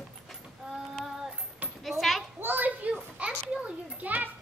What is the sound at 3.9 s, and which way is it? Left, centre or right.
Children playing, right.